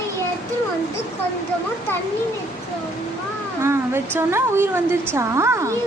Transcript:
எடுத்துன்னு வந்து கொஞ்சமா தண்ணி வச்சோம்னா. வச்சோன்னா உயிர் வந்துருச்சா?